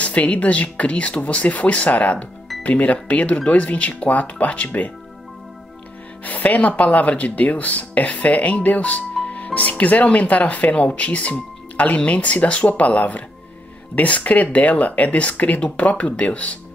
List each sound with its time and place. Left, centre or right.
0.0 s speech: left
6.2 s music: left
6.7 s speech: left